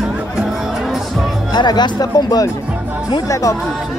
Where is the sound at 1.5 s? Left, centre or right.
Left.